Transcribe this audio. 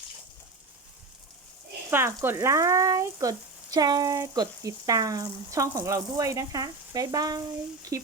ฝากกดไลค์ กดแชร์ กดติดตามช่องของเราด้วยนะคะ บ๊ายบายคลิป